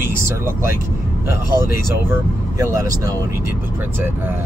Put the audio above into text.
Beasts or look like holiday's over, he'll let us know. And he did with Prince.